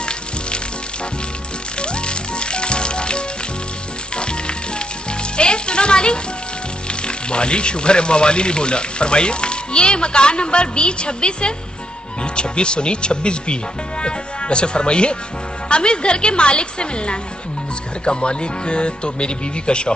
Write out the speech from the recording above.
ए सुनो मालिक। मालिक शुक्र है मवाली नहीं बोला। फरमाइए। ये मकान नंबर B26 है। B26 सुनी, 26B है। वैसे फरमाइए। हमें इस घर के मालिक से मिलना है। इस घर का मालिक तो मेरी बीवी का शौहर।